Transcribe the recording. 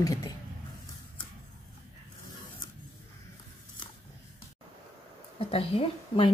घेते. आता हे.